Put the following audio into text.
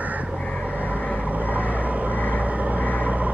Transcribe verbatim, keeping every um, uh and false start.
(no speech)